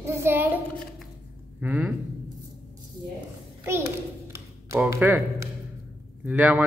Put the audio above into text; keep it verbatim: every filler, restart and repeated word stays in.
Z. Hmm. P. Perfect. લે આમાં.